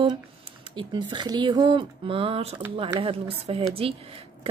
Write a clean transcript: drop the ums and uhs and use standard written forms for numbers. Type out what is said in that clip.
يتنفخ ليهم. ما شاء الله على هاد الوصفة هادي.